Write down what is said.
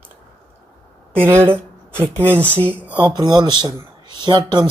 Period, frequency of revolution ह्या terms.